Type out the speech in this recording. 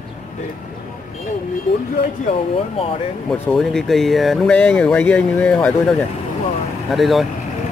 4:30 chiều mới mò đến. Một số những cái cây lúc nãy anh ở ngoài kia anh hỏi tôi đâu nhỉ? Đúng rồi. À đây rồi.